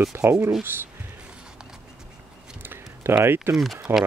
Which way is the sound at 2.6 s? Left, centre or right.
Right.